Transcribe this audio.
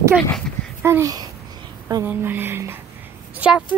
Good. Running, running, running. Start from